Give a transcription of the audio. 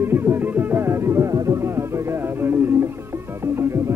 రి ద రి ద రి ప ద మ ప గ మ రి గ ప మ గ.